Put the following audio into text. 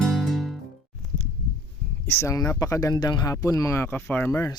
Isang napakagandang hapon mga ka-farmer.